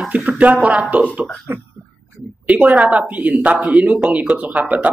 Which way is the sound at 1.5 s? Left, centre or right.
Right.